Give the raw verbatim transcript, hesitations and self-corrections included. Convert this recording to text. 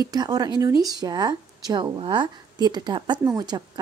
Lidah orang Indonesia, Jawa, tidak dapat mengucapkan.